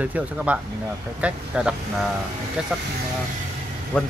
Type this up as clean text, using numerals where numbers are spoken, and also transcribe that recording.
Giới thiệu cho các bạn cái cách cài đặt két sắt vân.